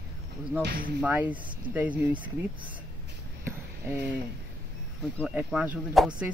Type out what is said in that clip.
Os nossos mais de 10 mil inscritos. É com a ajuda de vocês.